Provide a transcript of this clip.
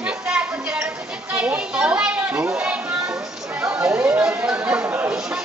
こちら60階天井回廊でございます。